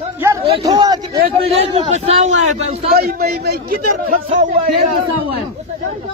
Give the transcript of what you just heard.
यार कठुआ। एक मिनट, एक मिनट, फंसा हुआ है भाई। भाई भाई भाई, किधर फंसा हुआ है यार? फंसा हुआ है।